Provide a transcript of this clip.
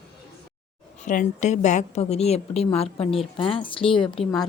Front back பகுதி எப்படி mark பண்ணியிருப்பேன், ஸ்லீவ் எப்படி மார்க்.